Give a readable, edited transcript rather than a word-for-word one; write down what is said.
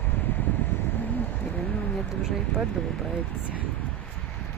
І він мені дуже і подобається.